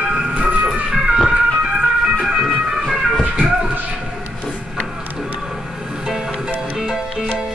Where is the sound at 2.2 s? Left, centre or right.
Centre.